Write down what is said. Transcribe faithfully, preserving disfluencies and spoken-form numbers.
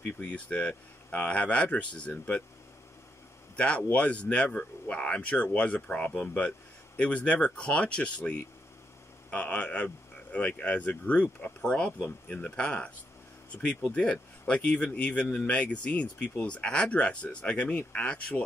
People used to uh, have addresses in, but that was never, well, I'm sure it was a problem, but it was never consciously, uh, uh, like as a group, a problem in the past. So people did. Like even, even in magazines, people's addresses, like I mean actual